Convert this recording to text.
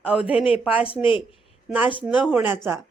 अवधेने, पाशने नाश न होण्याचा.